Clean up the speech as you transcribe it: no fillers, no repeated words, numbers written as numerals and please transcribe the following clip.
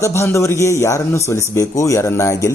ಬಾಂಧವರಿಗೆ ಯಾರನ್ನು ಸೋಲಿಸಬೇಕು, ಯಾರನ್ನ.